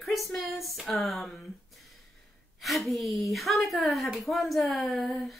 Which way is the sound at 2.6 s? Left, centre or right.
Centre.